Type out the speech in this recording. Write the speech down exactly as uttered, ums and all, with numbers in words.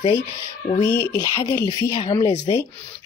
إزاي والحاجة اللي فيها عامله إزاي.